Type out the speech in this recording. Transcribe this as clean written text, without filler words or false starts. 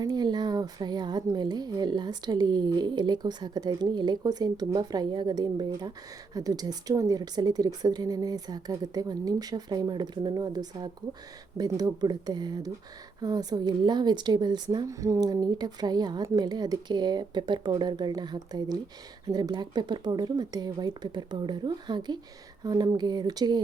ಬಟಾಣಿ ಎಲ್ಲ ಫ್ರೈ ಆದಮೇಲೆ ಲಾಸ್ಟಲ್ಲಿ ಎಲೆಕೋಸು ಹಾಕ್ತಾಯಿದ್ದೀನಿ. ಎಲೆಕೋಸು ಏನು ತುಂಬ ಫ್ರೈ ಆಗೋದೇನು ಬೇಡ, ಅದು ಜಸ್ಟ್ ಒಂದು ಎರಡು ಸಲ ತಿರುಗಿಸಿದ್ರೇನೆ ಸಾಕಾಗುತ್ತೆ. ಒಂದು ನಿಮಿಷ ಫ್ರೈ ಮಾಡಿದ್ರೂ ಅದು ಸಾಕು, ಬೆಂದೋಗ್ಬಿಡುತ್ತೆ ಅದು. ಸೊ ಎಲ್ಲ ವೆಜಿಟೇಬಲ್ಸ್ನ ನೀಟಾಗಿ ಫ್ರೈ ಆದಮೇಲೆ ಅದಕ್ಕೆ ಪೆಪ್ಪರ್ ಪೌಡರ್ಗಳನ್ನ ಹಾಕ್ತಾಯಿದ್ದೀನಿ. ಅಂದರೆ black pepper powder ಮತ್ತು white pepper powder, ಹಾಗೆ ನಮಗೆ ರುಚಿಗೆ.